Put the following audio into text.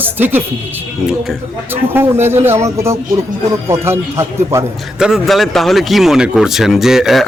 থেকে ফিরেছি। তো না জানে আমার কোথাও ওরকম কোনো কথা থাকতে পারে। তাহলে কি মনে করছেন যে